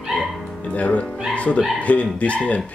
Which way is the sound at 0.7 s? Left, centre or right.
Left.